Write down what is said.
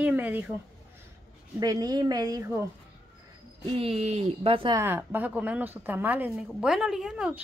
Me dijo, vení, me dijo, y vas a comer unos tamales. Me dijo, bueno, le dije, no.